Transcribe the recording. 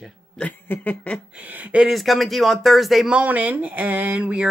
It is coming to you on Thursday morning, and we are